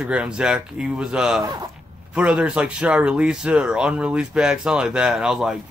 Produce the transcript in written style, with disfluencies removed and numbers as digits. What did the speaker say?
Instagram, Zach, he was put out there, it's like, should I release it or unrelease back, something like that. And I was like,